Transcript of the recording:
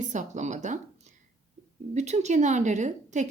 Hesaplamada bütün kenarları tek